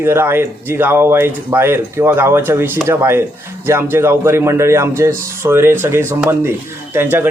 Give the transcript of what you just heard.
घरं आहेत जी गावाबाहेर किंवा गावाच्या वेशीच्या बाहेर जे आमचे गावकरी मंडळी, आमचे सोयरे सगळे संबंधी त्यांच्याकडे.